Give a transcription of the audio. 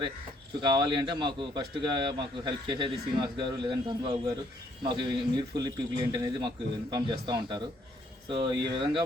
కావాలి అంటే మాకు ఫస్ట్గా మాకు హెల్ప్ చేసేది శ్రీనివాస్ గారు లేదంటే ధనుబాబు గారు. మాకు నీడ్ఫుల్ పీపుల్ ఏంటనేది మాకు ఇన్ఫామ్ చేస్తూ ఉంటారు. సో ఈ విధంగా.